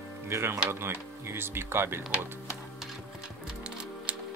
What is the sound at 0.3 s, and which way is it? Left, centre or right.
Speech, right.